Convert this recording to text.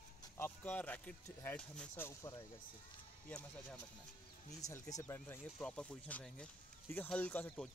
आपका racket head हमेशा ऊपर आएगा इससे, ये हमेशा ध्यान रखना है। नीज हल्के से बेंड रहेंगे, प्रॉपर पोजीशन रहेंगे, ठीक है। हल्का सा टोच।